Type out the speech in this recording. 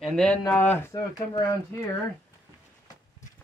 And then, so I come around here.